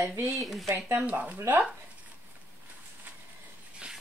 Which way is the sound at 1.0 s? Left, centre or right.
Right.